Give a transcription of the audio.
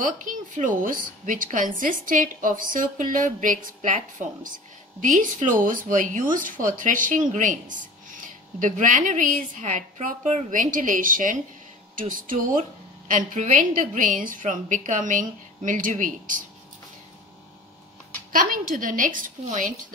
Working floors, which consisted of circular brick platforms. These floors were used for threshing grains. The granaries had proper ventilation to store and prevent the grains from becoming mildewed. Coming to the next point,